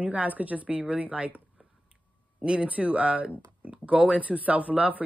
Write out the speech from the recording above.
You guys could just be really like needing to go into self-love for